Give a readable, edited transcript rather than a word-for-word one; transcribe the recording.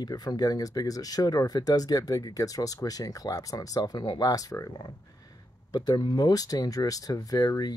Keep it from getting as big as it should, or if it does get big, it gets real squishy and collapses on itself and won't last very long. But they're most dangerous to very